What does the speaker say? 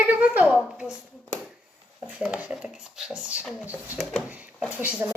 Taka wesoła po prostu. Otwiera się, tak jest przestrzeń rzeczy. Łatwo się zamyka.